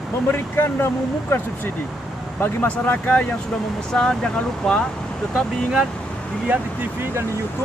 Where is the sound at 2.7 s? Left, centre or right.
Centre.